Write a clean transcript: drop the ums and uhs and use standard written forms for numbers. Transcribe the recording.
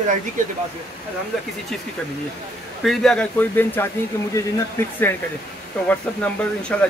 Variety के एतबार से अल्हम्दुलिल्लाह किसी चीज़ की कमी नहीं है। फिर भी अगर कोई बहन चाहती है कि मुझे जो है ना पिक सेंड करे तो व्हाट्सअप नंबर इंशाल्लाह।